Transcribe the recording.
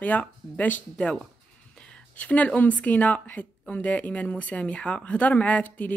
باش تداوى. شفنا الام مسكينه، حيت الام دائما مسامحة، هضر معاه في.